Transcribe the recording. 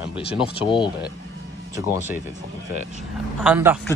But it's enough to hold it to go and see if it fucking fits. And after